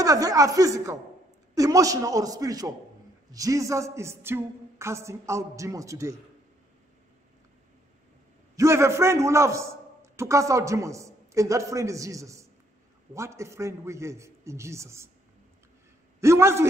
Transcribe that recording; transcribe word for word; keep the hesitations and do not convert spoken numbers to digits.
Whether they are physical, emotional, or spiritual, Jesus is still casting out demons today. You have a friend who loves to cast out demons, and that friend is Jesus. What a friend we have in Jesus. He wants to